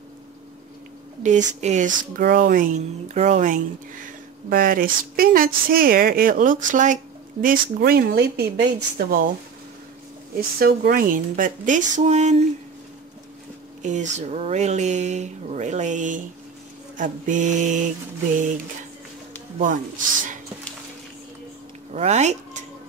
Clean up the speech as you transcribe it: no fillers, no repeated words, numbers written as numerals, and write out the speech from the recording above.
This is growing, growing. But the spinach here, it looks like this green leafy vegetable is so green, but this one is really, really a big, big bunch, right?